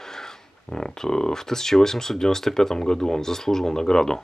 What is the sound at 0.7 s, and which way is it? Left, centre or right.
Speech, left.